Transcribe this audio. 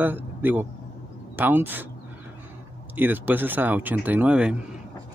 Digo, pounds. Y después es a 89.